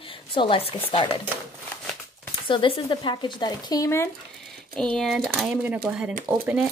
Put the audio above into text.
So let's get started. So this is the package that it came in, and I am gonna go ahead and open it.